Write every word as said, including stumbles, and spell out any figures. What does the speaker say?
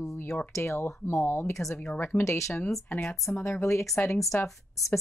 Yorkdale Mall because of your recommendations, and I got some other really exciting stuff.